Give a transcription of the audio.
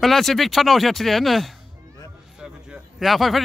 Well, that's a big turnout here today, isn't it? Yeah, what